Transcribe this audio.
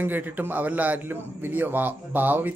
കേട്ടിട്ടും അവരിലാരിലും വലിയ ഭാവ.